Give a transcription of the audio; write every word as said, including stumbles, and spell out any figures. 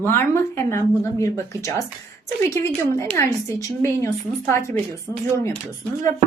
Var mı? Hemen buna bir bakacağız. Tabii ki videomun enerjisi için beğeniyorsunuz, takip ediyorsunuz, yorum yapıyorsunuz ve